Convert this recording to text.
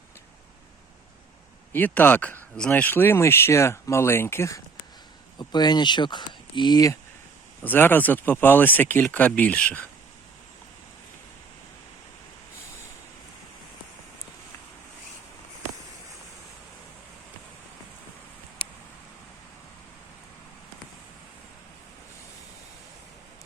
І так, знайшли ми ще маленьких опенячок і зараз от попалося кілька більших.